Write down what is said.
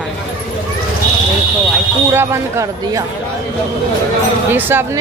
देखो भाई पूरा बंद कर दिया ये सब ने।